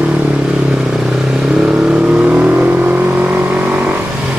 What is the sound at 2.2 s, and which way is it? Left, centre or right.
Vehicle, right.